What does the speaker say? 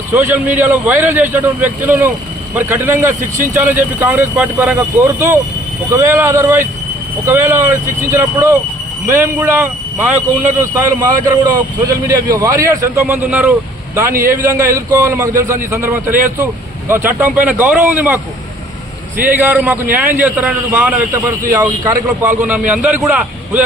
Social మీడియాలో viral చేసినటువంటి వ్యక్తులను మరి కఠినంగా శిక్షించాలని చెప్పి కాంగ్రెస్ పార్టీ పరంగా కోరుతూ, ఒకవేళ అదర్వైజ్ ఒకవేళ శిక్షించినప్పుడు మేము కూడా మా యొక్క ఉన్నటువంటి స్థాయిలో మా దగ్గర కూడా social media warriors ఎంతో మంది ఉన్నారు. దాన్ని ఏ విధంగా ఎదుర్కోవాలో మాకు తెలుసు అని ఈ సందర్భంగా తెలియజేస్తూ, చట్టం పైన గౌరవం ఉంది మాకు. సిఐ గారు మాకు న్యాయం చేస్తారనే భావన వ్యక్తపరుస్తూ ఈ కార్యక్రమంలో పాల్గొన్న మీ అందరికీ కూడా.